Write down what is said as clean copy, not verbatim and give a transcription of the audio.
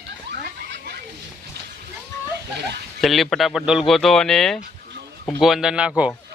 જલ્દી ફટાફટ ડોલ ગોતો અને ફુગ્ગો અંદર નાખો.